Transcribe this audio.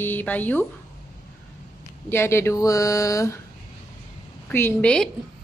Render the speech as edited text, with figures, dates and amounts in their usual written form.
Bayu. Dia ada dua queen bed.